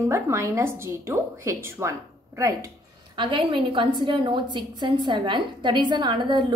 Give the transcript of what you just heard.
But minus G to H1, right? Again, when you consider nodes 6 and 7, there is another loop.